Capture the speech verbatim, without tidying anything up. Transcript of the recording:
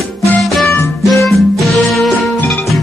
(no speech)